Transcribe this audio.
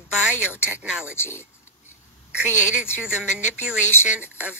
Biotechnology, created through the manipulation of